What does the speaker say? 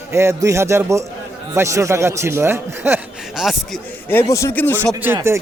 2200 টাকা ছিল। হ্যাঁ? আজকে এই বছর কিন্তু সবচেয়ে।